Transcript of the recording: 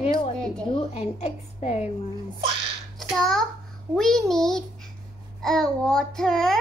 Here we do an experiment. So we need a water.